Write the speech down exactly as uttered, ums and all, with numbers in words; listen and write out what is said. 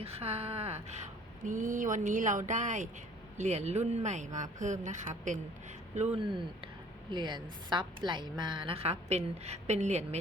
ค่ะ นี่วันนี้เราได้เหรียญรุ่นใหม่มาเพิ่มนะคะ เป็นรุ่น เหรียญซับไหลมานะคะ เป็นเป็นเหรียญเม็ด